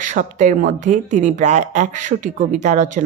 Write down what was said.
সপ্তাহের মধ্যে তিনি প্রায় 100টি কবিতা রচনা।